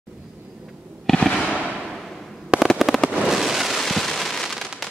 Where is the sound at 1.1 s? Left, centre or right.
Centre.